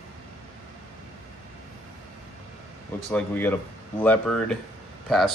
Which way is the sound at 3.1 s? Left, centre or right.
Centre.